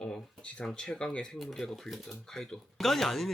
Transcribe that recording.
지상 최강의 생물이라고 불렸던 카이도. 인간이 아닌.